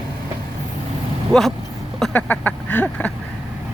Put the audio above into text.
Wap!